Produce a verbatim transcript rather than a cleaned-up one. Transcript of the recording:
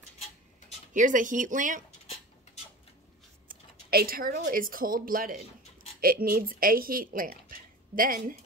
Here's a heat lamp. A turtle is cold-blooded. It needs a heat lamp. Then